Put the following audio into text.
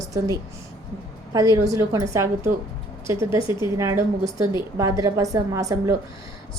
వస్తుంది. 10 రోజులు కొనసాగుతూ చతుర్దశి తిథి నాడు ముగుస్తుంది. భాద్రపద మాసంలో.